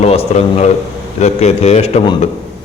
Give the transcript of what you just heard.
വസ്ത്രങ്ങൾ, ഇതൊക്കെ യഥേഷ്ടമുണ്ട്.